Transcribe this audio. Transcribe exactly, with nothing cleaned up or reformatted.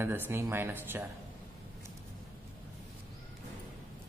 દસની માઇનસ ચાર.